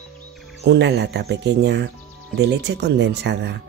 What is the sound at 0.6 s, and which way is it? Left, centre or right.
Speech, right.